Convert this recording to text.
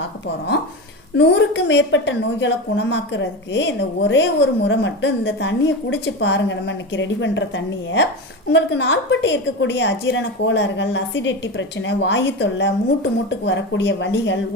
பார்க்க போகிறோம். 100க்கு மேற்பட்ட நோய்களை குணமாக்குறதுக்கு இந்த ஒரே ஒரு முறை மட்டும் இந்த தண்ணியை குடிச்சு பாருங்கள். நம்ம இன்றைக்கி ரெடி பண்ணுற தண்ணியை உங்களுக்கு நாள்பட்டு இருக்கக்கூடிய அஜீரண கோளாறுகள், அசிடிட்டி பிரச்சனை, வாயு தொல்லை, மூட்டு மூட்டுக்கு வரக்கூடிய வலிகள்,